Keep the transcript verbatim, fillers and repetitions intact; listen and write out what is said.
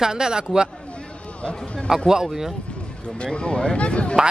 Gak entek tak gua. Tak gua kopinya.